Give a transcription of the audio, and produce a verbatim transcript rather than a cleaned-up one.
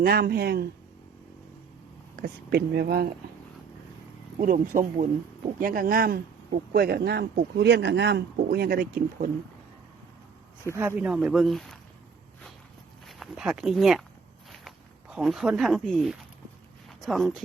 งามแฮง ก็สิเป็นแบบว่า อุดมสมบูรณ์ปลูกหยังก็งามปลูกกล้วยก็งามปลูกทุเรียนก็งามปลูกหยังก็ได้กินผล สิพาพี่น้องไปเบิ่ง ผักอีแงะ ของคนทางพี่ ช่อง